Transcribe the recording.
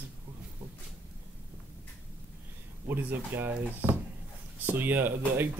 What is up, guys? So yeah, the